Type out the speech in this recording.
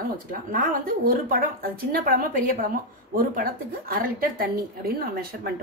வச்சுக்கலாம். நான் வந்து ஒரு பழம், அது சின்ன பழமோ பெரிய பழமோ, ஒரு பழத்துக்கு 1/2 லிட்டர் தண்ணி அப்படின்னு நான் மெஷர்மெண்ட்.